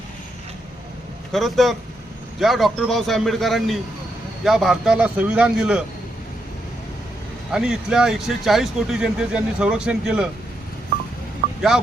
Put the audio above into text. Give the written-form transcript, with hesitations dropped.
खरं तर ज्या डॉक्टर बाबासाहेब आंबेडकरांनी या भारताला संविधान दिलं आणि इथल्या 140 कोटी जनतेचं यांनी संरक्षण केलं, या.